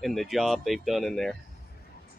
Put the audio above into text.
And the job they've done in there.